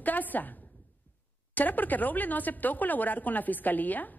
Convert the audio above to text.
Casa. ¿Será porque Robles no aceptó colaborar con la fiscalía?